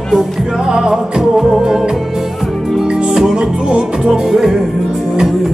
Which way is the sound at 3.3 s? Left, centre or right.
Right.